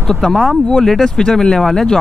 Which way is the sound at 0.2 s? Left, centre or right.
Centre.